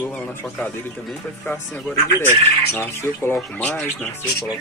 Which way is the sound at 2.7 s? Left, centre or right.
Left.